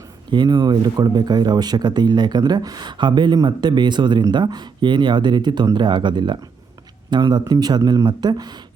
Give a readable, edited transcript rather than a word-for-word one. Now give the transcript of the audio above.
ಏನು ಹೆದರ್ಕೊಳ್ಬೇಕಾಗಿರೋ ಅವಶ್ಯಕತೆ ಇಲ್ಲ. ಯಾಕಂದರೆ ಹಬೆಯಲ್ಲಿ ಮತ್ತೆ ಬೇಯಿಸೋದ್ರಿಂದ ಏನು ಯಾವುದೇ ರೀತಿ ತೊಂದರೆ ಆಗೋದಿಲ್ಲ. ನಾನೊಂದು 10 ನಿಮಿಷ ಆದಮೇಲೆ ಮತ್ತೆ.